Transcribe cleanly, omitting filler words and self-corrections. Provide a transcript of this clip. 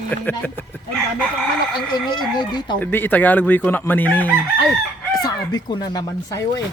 Ay, ang dami pang manok. Ang ingay-ingay dito. Di itagalog mo ko na maninin. Ay, sabi ko na naman sa'yo eh.